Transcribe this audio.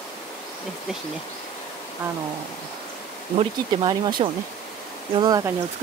ね、ぜひね、乗り切ってまいりましょうね。世の中にお美